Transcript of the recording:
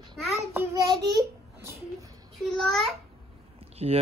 Now, you ready to learn? Yeah.